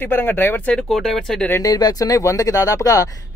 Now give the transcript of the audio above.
పరంగా driver side, co driver side రెండు air bags ఉన్నాయి. 100కి దాదాపుగా